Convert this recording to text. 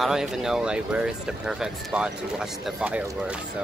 I don't even know like where is the perfect spot to watch the fireworks. So.